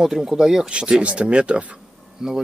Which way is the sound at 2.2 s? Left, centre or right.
Centre.